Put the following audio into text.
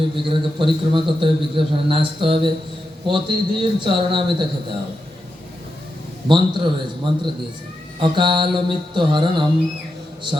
বিগ্রহকে পরিক্রমা করতে হবে, বিগ্রহের সঙ্গে নাচতে হবে, প্রতিদিন চরণামৃত খেতে হবে। মন্ত্র রয়েছে, মন্ত্র দিয়েছে, অকাল মৃত্যু হরণম।